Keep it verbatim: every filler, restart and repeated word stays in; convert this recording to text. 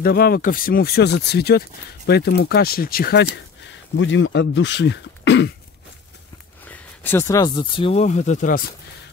Добавок ко всему все зацветет, поэтому кашлять, чихать будем от души. Все сразу зацвело в этот раз.